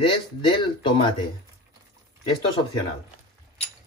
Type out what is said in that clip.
Del tomate. Esto es opcional.